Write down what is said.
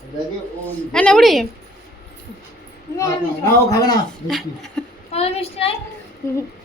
হ্যাঁ না বুড়ি। না, ও খাবে না মিষ্টি। মিষ্টি নাই।